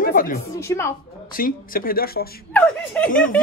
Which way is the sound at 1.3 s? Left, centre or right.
Left.